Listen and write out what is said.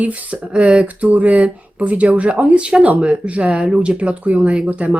Reeves, który powiedział, że on jest świadomy, że ludzie plotkują na jego temat.